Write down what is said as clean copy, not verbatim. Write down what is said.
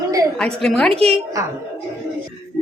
Ice cream കാണിക്കേ.